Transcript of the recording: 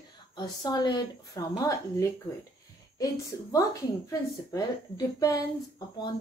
a solid from a liquid. Its working principle depends upon